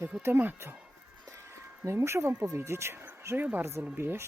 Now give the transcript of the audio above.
Tego tematu. No i muszę Wam powiedzieć, że ja bardzo lubię jeść.